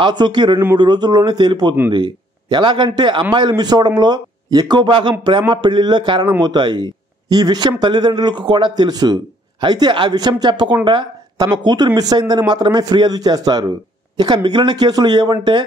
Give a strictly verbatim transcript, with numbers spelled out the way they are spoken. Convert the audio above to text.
ఆచూకీ రెండు మూడు రోజుల్లోనే తేలిపోతుంది. ఎలాగంటే అమ్మాయిలు మిస్ అవడంలో ఎక్కువ భాగం ప్రేమ పెళ్లిళ్ళే కారణమవుతాయి. ఈ విషయం తల్లిదండ్రులకు కూడా తెలుసు. అయితే ఆ విషయం చెప్పకుండా తమ కూతురు మిస్ అయిందని మాత్రమే ఫిర్యాదు చేస్తారు. ఇక మిగిలిన కేసులు ఏవంటే